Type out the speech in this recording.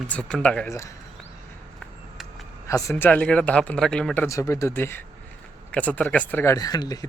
झोपून टाकायचा. हसनच्या अलीकडे 10-15 किलोमीटर झोप येत होती. कसं तर कसं तर गाडी आणली.